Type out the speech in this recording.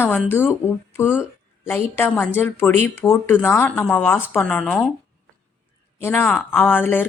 வந்து உப்பு, லைட்டாக மஞ்சள் பொடி போட்டு தான் நம்ம வாஷ் பண்ணணும். ஏன்னா அதில்.